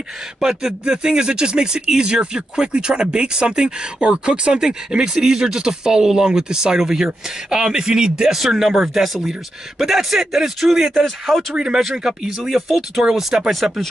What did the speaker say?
But the thing is, it just makes it easier if you're quickly trying to bake something or cook something. It makes it easier just to follow along with this side over here if you need a certain number of deciliters. But that's it. That is truly it. That is how to read a measuring cup easily. A full tutorial with step-by-step instructions.